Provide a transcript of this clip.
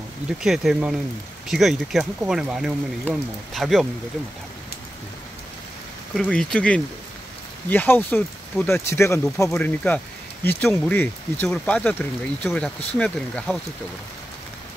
이렇게 되면은 비가 이렇게 한꺼번에 많이 오면 이건 뭐 답이 없는 거죠, 뭐 답이. 그리고 이쪽이 이 하우스보다 지대가 높아 버리니까 이쪽 물이 이쪽으로 빠져드는 거예요. 이쪽으로 자꾸 스며드는 거야, 하우스 쪽으로.